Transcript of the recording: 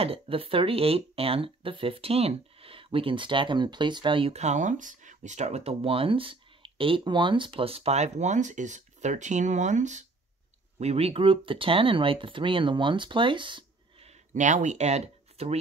The 38 and the 15. We can stack them in place value columns. We start with the ones. 8 ones plus 5 ones is 13 ones. We regroup the 10 and write the 3 in the ones place. Now we add 3